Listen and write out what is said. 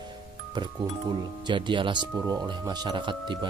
Berkumpul jadi Alas Purwo oleh masyarakat di.